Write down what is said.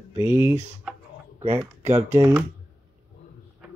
Base, Grant Gupton.